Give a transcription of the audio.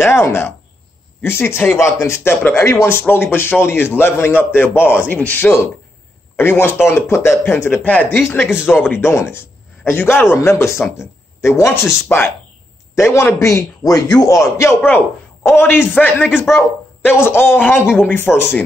Down now. You see Tay Roc then step it up. Everyone slowly but surely is leveling up their bars. Even Suge. Everyone's starting to put that pen to the pad. These niggas is already doing this. And you got to remember something. They want your spot. They want to be where you are. Yo, bro, all these vet niggas, bro, they was all hungry when we first seen them.